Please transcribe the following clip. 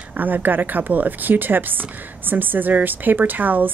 I've got a couple of Q-tips, some scissors, paper towels.